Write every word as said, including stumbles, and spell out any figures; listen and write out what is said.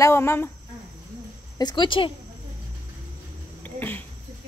Agua, mamá. Escuche.